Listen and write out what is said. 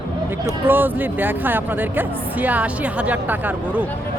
একটু ক্লোজলি দেখায় আপনাদেরকে, 86,000 টাকার গরু।